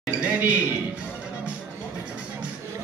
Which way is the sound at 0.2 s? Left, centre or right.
Right.